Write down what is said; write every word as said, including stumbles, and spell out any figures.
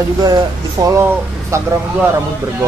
Juga di follow Instagram gua rambut bergo.